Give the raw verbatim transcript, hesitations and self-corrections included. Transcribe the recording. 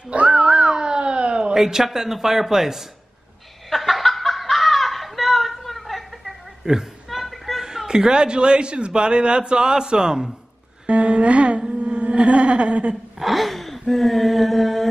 Whoa. Hey, chuck that in the fireplace. No, it's one of my favorites. Not the crystal. Congratulations, buddy. That's awesome.